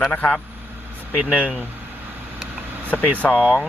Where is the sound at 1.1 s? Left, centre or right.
Right.